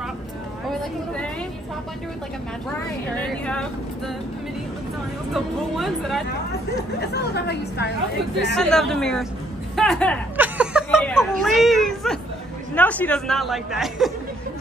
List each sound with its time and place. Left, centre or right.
0.7 s speech: centre
3.2 s a woman's voice: centre
5.3 s a woman's voice: centre
7.2 s a woman's voice: left
8.5 s a woman's voice: centre
9.8 s a sound: centre
12.7 s a woman's voice: centre